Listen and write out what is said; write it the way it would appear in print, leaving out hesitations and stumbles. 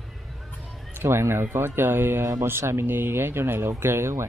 Các bạn nào có chơi bonsai mini ghé chỗ này là ok đó các bạn.